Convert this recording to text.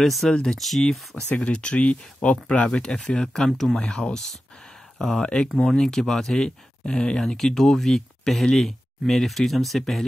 Russell, the chief secretary of private affair, come to my house. एक morning की बात है, यानी कि 2 वीक पहले, मेरे फ्रीडम से पहले।